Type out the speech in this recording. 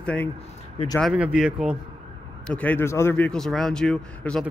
Thing. You're driving a vehicle, okay, there's other vehicles around you, there's other